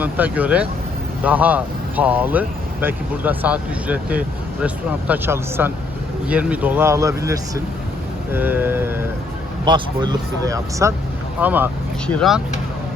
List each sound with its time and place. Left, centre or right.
0.0 s speech: centre